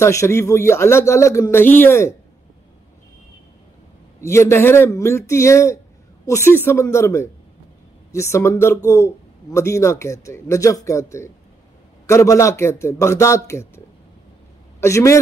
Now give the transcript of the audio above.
शरीफ हो, ये अलग अलग नहीं है। ये नहरें मिलती हैं उसी समंदर में, जिस समंदर को मदीना कहते हैं, नजफ कहते हैं, करबला कहते हैं, बगदाद कहते हैं, अजमेर।